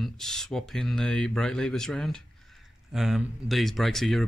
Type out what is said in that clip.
Swapping the brake levers round. These brakes are